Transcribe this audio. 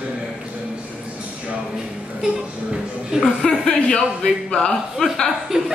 Your big mouth.